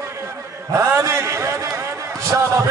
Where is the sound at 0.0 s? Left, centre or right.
Right.